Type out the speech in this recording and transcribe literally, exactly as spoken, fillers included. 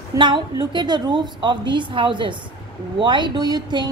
Now look at the roofs of these houses. Why do you think?